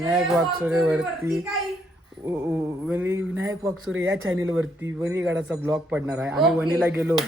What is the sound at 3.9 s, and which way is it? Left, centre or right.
Speech, right.